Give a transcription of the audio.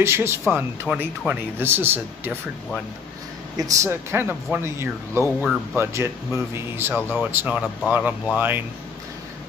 Vicious Fun 2020. This is a different one. It's kind of one of your lower budget movies, although it's not a bottom line.